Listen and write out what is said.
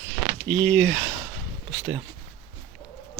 І пусти.